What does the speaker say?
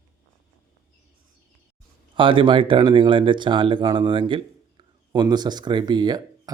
ആദ്യമായിട്ടാണ് നിങ്ങൾ എന്റെ ചാനൽ കാണുന്നതെങ്കിൽ ഒന്ന് സബ്സ്ക്രൈബ് ചെയ്യുക.